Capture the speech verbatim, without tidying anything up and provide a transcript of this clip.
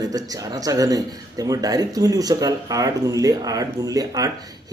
आहे, तर चाराचा घन आहे. त्यामुळे डायरेक्ट तुम्ही लिहू शकाल आठ गुणले आठ गुणले आठ.